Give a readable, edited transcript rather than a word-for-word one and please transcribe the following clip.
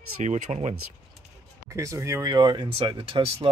See which one wins. Okay, so here we are inside the Tesla.